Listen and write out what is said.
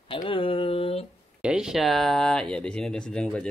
Halo, Keisha. Ya, di sini dia sedang belajar.